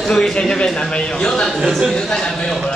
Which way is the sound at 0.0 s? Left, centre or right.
Centre.